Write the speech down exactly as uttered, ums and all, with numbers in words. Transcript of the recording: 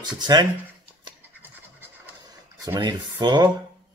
To ten. So we need a four.